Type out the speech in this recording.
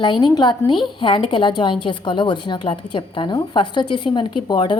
Lining క్లాత్ని హ్యాండ్కి ఎలా జాయిన్ చేసుకోవాలో ఒరిజినల్ క్లాత్కి చెప్తాను. ఫస్ట్ వచ్చేసి మనకి బార్డర్.